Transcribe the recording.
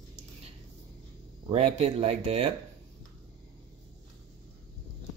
Wrap it like that.